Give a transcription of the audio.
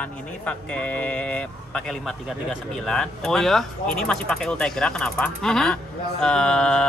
Ini pakai 5339. Oh ya. Ini masih pakai Ultegra, kenapa? Karena